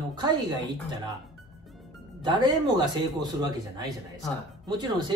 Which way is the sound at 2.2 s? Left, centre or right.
Centre.